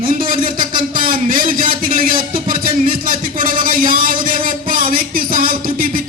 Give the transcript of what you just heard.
ಮುಂದುವರೆದಿರ್ತಕ್ಕಂಥ ಮೇಲ್ಜಾತಿಗಳಿಗೆ 10% ಮೀಸಲಾತಿ ಕೊಡುವಾಗ ಯಾವುದೇ ಒಬ್ಬ ವ್ಯಕ್ತಿ ಸಹ ತುಟಿ.